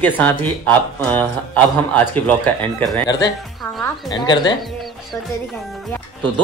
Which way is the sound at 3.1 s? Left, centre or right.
Centre.